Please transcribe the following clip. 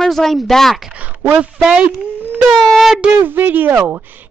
I'm back with another video.